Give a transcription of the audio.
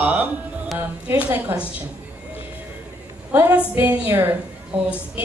Here's my question. What has been your most